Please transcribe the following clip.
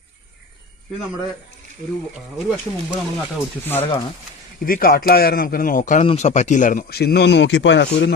ഇത് നമ്മുടെ ഒരു വർഷം മുമ്പ് നമ്മൾ നട്ട ഒടിച്ചിട്ട് നാരകമാണ്. ഇത് ഈ കാട്ടിലായാലും നമുക്കിത് നോക്കാനൊന്നും പറ്റിയില്ലായിരുന്നു. പക്ഷെ ഇന്ന് വന്ന് നോക്കിയപ്പോൾ അതിനകത്ത് ഒരു